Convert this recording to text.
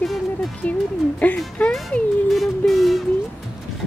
Look at that little cutie. Hi, little baby.